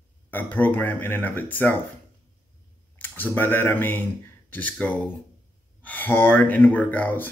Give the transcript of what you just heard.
a program in and of itself. So by that I mean just go hard in the workouts.